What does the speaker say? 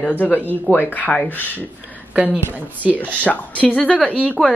的这个衣柜开始跟你们介绍。其实这个衣柜。